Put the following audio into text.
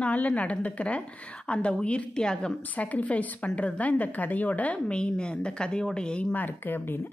நடந்துக்கிற அந்த உயிர் தியாகம், சாக்ரிஃபைஸ் பண்ணுறது தான் இந்த கதையோட மெயின், இந்த கதையோட எய்மாக இருக்குது அப்படின்னு.